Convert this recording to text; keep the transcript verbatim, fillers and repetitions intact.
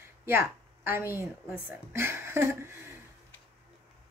Yeah, I mean, listen.